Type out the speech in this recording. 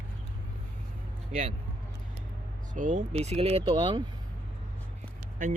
Yan. So, basically ito ang